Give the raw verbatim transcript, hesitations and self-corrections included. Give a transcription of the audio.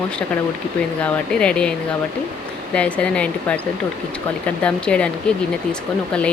Almost అక్కడ ఉడికిపోయింది కాబట్టి, రెడీ అయింది కాబట్టి రైస్ అనేది నైంటీ పర్సెంట్ ఉడికించుకోవాలి. ఇక్కడ దమ్ చేయడానికి గిన్నె తీసుకొని ఒక.